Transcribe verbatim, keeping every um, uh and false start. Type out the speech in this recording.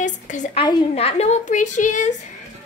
Because I do not know what breed she is.